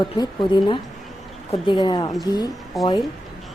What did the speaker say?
కొత్తిమీర, పుదీనా, కొద్దిగా ఘీ, ఆయిల్.